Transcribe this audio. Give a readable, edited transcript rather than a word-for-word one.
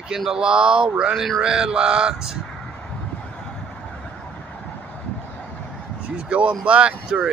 Breaking the law, running red lights. She's going back through.